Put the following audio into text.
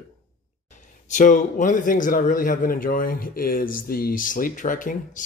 So one of the things that I really have been enjoying is the sleep tracking.